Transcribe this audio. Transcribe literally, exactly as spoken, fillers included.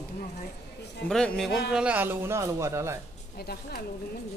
ओमफ्राय मेगनफ्रालाय आलौवो ना आलौवा दालाय? दाखालि आलौदोंमोन।